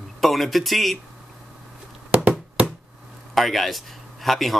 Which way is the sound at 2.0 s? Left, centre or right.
Right.